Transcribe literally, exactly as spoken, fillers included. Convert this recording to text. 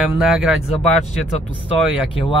Nagrać, zobaczcie, co tu stoi, jakie ładne.